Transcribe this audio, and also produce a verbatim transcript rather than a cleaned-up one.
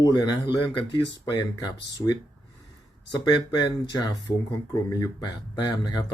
เลยนะ เริ่มกันที่สเปนกับสวิต สเปนเป็นจ่าฝูงของกลุ่มมีอยู่ แปด แต้มนะครับ